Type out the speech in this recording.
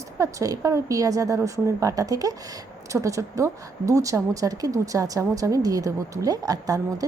পারছো? এবার ওই পেঁয়াজ আদা রসুনের বাটা থেকে ছোটো ছোট্ট 2 চামচ আর কি, 2 চা চামচ আমি দিয়ে দেবো তুলে, আর তার মধ্যে।